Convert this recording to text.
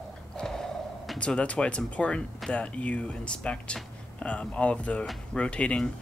And so that's why it's important that you inspect all of the rotating